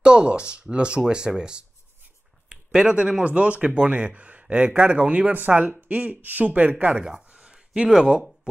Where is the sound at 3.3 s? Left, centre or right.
Right.